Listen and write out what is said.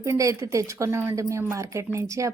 పిండి అయితే తెచ్చుకున్నామండి మేము మార్కెట్ నుంచి. ఆ